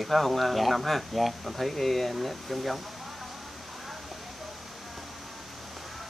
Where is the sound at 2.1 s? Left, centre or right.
Centre.